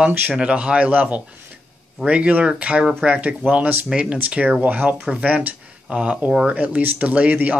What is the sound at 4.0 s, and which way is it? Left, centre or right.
Speech, right.